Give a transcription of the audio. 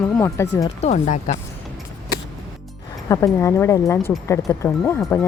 നമുക്ക് മുട്ട ചേർത്തും ഉണ്ടാക്കാം. അപ്പോൾ ഞാനിവിടെ എല്ലാം ചുട്ടെടുത്തിട്ടുണ്ട്. അപ്പോൾ ഞാൻ